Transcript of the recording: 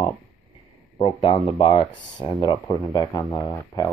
Up, broke down the box, ended up putting it back on the pallet.